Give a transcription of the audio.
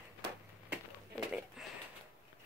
Wait a minute.